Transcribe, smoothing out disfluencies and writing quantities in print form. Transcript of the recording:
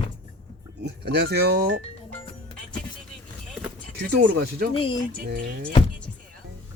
네, 안녕하세요. 길동으로 가시죠? 네. 네.